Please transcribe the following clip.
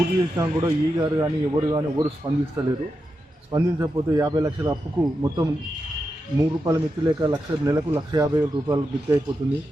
పూర్తి చేసినా కూడా ఈ గారు కానీ ఎవరు కానీ ఎవరు స్పందిస్తలేరు. స్పందించకపోతే 50 లక్షల అప్పుకు మొత్తం 3 రూపాయల మిత్తి లేక నెలకు 1,50,000 రూపాయలు మిత్తి అయిపోతుంది.